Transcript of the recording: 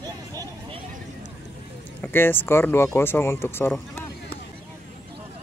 Oke, skor 2-0 untuk Soro.